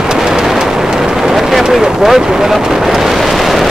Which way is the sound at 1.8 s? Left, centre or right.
Centre.